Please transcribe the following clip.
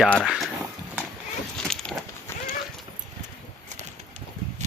Яра.